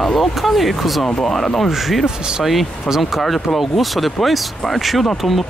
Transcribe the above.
Alô, Cali, cuzão, bora dar um giro, sair, fazer um cardio pela Augusta depois. Partiu, dar uma.